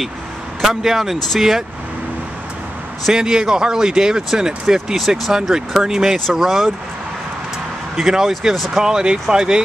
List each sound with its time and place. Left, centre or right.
0.6 s speech: centre
3.1 s speech: centre
7.9 s speech: centre
8.8 s speech: centre